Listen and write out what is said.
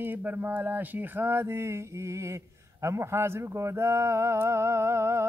Bermala Şîxadî hemû hazir û goda.